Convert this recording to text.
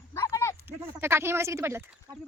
त्या काठीने मगाशी किती पडलात?